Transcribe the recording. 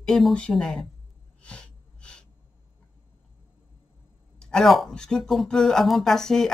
émotionnel. Alors, ce qu'on peut, avant de passer